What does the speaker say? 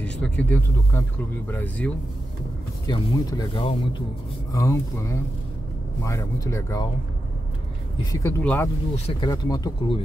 Estou aqui dentro do Camp Clube do Brasil, que é muito legal, muito amplo, né? Uma área muito legal. E fica do lado do Secreto Motoclube.